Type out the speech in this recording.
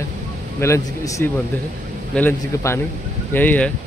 मेलम्ची इसी बोलते हैं, मेलम्ची का पानी यही है।